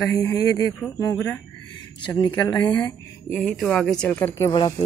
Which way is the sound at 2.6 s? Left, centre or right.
Centre.